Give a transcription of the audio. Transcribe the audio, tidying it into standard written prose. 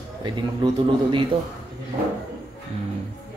Pwede magluto-luto dito.